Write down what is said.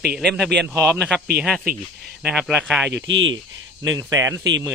ติเล่มทะเบียนพร้อมนะครับ ปี 54 นะครับ ราคาอยู่ที่